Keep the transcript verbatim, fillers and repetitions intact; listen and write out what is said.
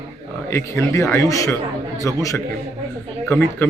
एक हेल्दी आयुष्य जगू शकेल कमीत कमी.